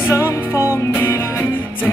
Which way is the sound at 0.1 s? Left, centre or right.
Left.